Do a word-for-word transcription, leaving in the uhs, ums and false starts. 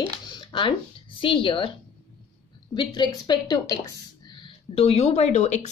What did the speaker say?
And see here, with respect to x, dou u by dou x.